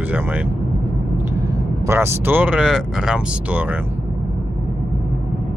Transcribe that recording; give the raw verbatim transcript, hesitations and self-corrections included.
Друзья мои. Просторы, рамсторы.